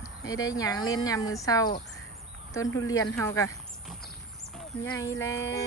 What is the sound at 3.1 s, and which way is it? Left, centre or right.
Speech, centre.